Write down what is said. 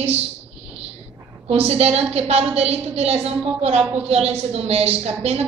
Isso, considerando que para o delito de lesão corporal por violência doméstica, a pena